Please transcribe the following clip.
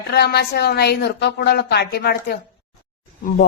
ಅಮಾಸೆ ಒಂದ್ 500 ರೂಪಾಯಿ ಕೊಡಲ್ಲ, ಪಾರ್ಟಿ ಮಾಡ್ತೇವ್.